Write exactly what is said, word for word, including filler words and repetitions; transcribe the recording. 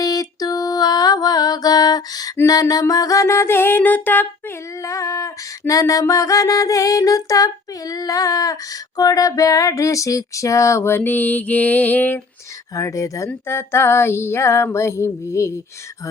ಇತ್ತು ಆವಾಗ. ನನ್ನ ಮಗನದೇನು ತಪ್ಪಿಲ್ಲ, ನನ್ನ ಮಗನದೇನು ತಪ್ಪಿಲ್ಲ, ಕೊಡಬ್ಯಾಡ್ರಿ ಶಿಕ್ಷವನಿಗೆ. ಹಡೆದಂಥ ತಾಯಿಯ ಮಹಿಮೆ.